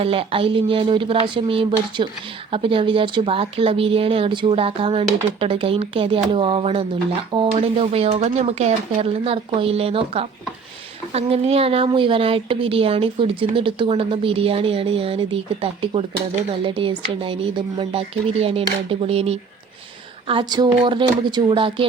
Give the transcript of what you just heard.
അല്ലേ. അതിൽ ഞാൻ ഒരു പ്രാവശ്യം മീൻ പൊരിച്ചു. അപ്പോൾ ഞാൻ വിചാരിച്ചു ബാക്കിയുള്ള ബിരിയാണി അങ്ങോട്ട് ചൂടാക്കാൻ വേണ്ടിയിട്ട് ഇട്ടെടുക്കാം. എനിക്ക് ഏതായാലും ഓവണൊന്നുമില്ല. ഓവണിന്റെ ഉപയോഗം നമുക്ക് എയർ ഫ്രയറിൽ നടക്കുമോ ഇല്ലേ നോക്കാം. അങ്ങനെ ഞാൻ ആ മുഴുവനായിട്ട് ബിരിയാണി ഫ്രിഡ്ജിൽ നിന്ന് എടുത്തു കൊണ്ടുവന്ന ബിരിയാണിയാണ് ഞാൻ ഇതിലേക്ക് തട്ടി കൊടുക്കുന്നത്. നല്ല ടേസ്റ്റ് ഉണ്ടായിനി. ഇത് ഉമ്മ ഉണ്ടാക്കിയ ബിരിയാണി തന്നെ അടിപൊളിയേനി. ആ ചോറിനെ നമുക്ക് ചൂടാക്കി.